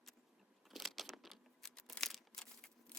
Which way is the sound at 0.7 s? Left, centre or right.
Centre.